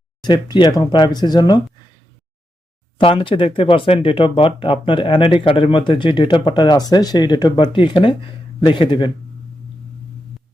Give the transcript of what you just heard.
Safety এবং প্রাইভেসির জন্য। তার নিচে দেখতে পাচ্ছেন date of birth. আপনার এনআইডি কার্ডের মধ্যে যে ডেট অফ বার্থটা আছে, সেই ডেট অফ বার্থটি এখানে লিখে দিবেন।